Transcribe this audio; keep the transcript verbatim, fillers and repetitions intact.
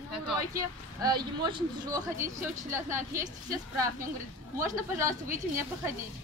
На уроке э, ему очень тяжело ходить, все учителя знают, есть все справки. Он говорит: можно, пожалуйста, выйти мне походить?